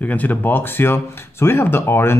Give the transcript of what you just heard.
You can see the box here. So we have the orange.